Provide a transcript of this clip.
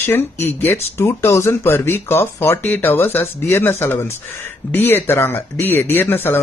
He gets 2000 per week of 48 hours as dearness allowance. DA தராங்க, DA, dearness allowance.